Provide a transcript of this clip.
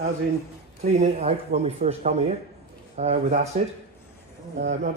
As in cleaning it out when we first come here with acid. That